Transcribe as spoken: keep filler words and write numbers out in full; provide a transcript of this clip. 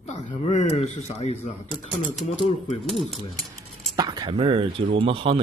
大开门是啥意思啊？这看着怎么都是灰不溜秋呀？大开门就是我们行。